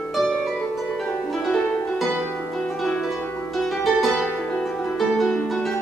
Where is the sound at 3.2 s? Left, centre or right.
Left.